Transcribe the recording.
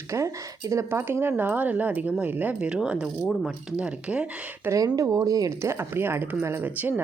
இதில் பார்த்தீங்கன்னா நாரெல்லாம் அதிகமாக இல்லை, வெறும் அந்த ஓடு மட்டும்தான் இருக்குது. இப்போ ரெண்டு ஓடையும் எடுத்து அப்படியே அடுப்பு மேலே வச்சு.